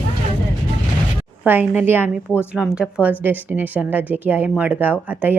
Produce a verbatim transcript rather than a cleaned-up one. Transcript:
Finally आम्ही पोहोचलो आमच्या फर्स्ट डेस्टिनेशनला, जे की आहे मडगाव. आता.